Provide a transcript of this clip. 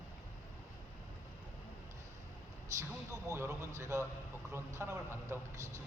지금도 뭐 여러분 제가 뭐 그런 탄압을 받는다고 느끼실지.